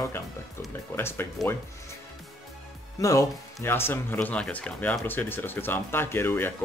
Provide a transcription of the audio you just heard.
Kam, tak to jako respekt, boy. No jo, já jsem hrozná kecka. Já prostě, když se rozkecám, tak jedu jako.